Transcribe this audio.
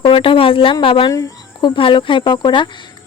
পকোড়াটা ভাজলাম, বাবান খুব ভালো খায় পকোড়া।